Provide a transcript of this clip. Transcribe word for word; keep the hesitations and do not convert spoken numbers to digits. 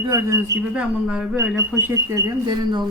Gördüğünüz gibi ben bunları böyle poşetledim. Derin.